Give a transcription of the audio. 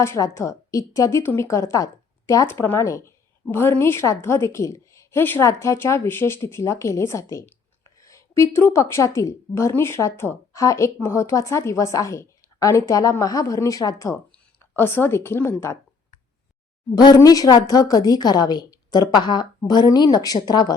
श्राद्ध इत्यादी तुम्ही करतात, त्याचप्रमाणे भरणी श्राद्ध देखील हे श्राद्धाच्या विशेष तिथीला केले जाते. पितृपक्षातील भरणी श्राद्ध हा एक महत्त्वाचा दिवस आहे आणि त्याला महाभरणी श्राद्ध असं देखील म्हणतात. भरणी श्राद्ध कधी करावे? तर पहा, भरणी नक्षत्रावर.